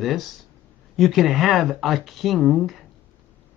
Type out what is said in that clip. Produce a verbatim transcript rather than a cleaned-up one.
This. You can have a king.